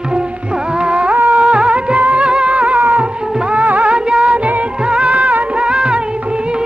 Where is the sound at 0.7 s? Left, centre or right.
Right.